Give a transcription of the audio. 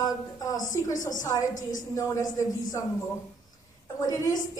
secret societies known as the Bizango. And what it is,